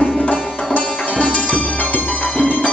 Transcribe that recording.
(no speech)